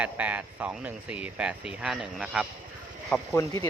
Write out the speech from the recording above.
882148451 นะครับ ขอบคุณที่ติด